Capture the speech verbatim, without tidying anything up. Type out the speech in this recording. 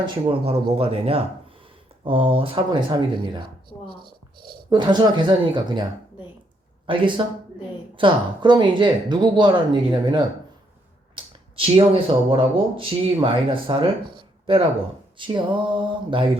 친구는 바로 뭐가 되냐? 어, 사분의 삼이 됩니다. 와. 이건 단순한 계산이니까 그냥. 네. 알겠어? 네. 자, 그러면 이제 누구 구하라는 얘기냐면은 지영에서 뭐라고? 지 마이너스 사를 빼라고. 지영 나이.